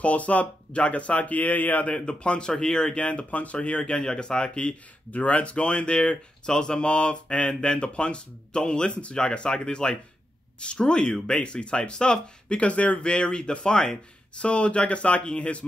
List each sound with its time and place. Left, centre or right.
0.0 s speech: left
1.9 s speech: left
3.0 s speech: left
3.5 s speech: left
4.0 s speech: left
5.1 s speech: left
12.5 s speech: left
13.0 s speech: left